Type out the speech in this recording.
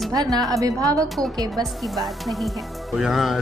भरना अभिभावकों के बस की बात नहीं है। तो यहाँ।